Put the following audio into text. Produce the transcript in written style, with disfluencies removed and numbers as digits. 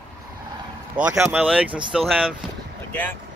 Lock out my legs and still have a gap.